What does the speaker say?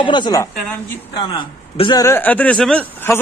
Obunachilar. Ham gitti ana. Bizlarni adresimiz.